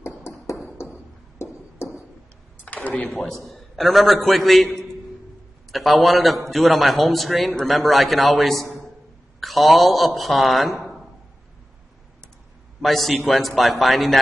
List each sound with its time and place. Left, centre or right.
1.4 s a sound: left
2.6 s speech: left
3.4 s a man's voice: centre
8.6 s a sound: centre
9.4 s a man's voice: centre
12.8 s a man's voice: centre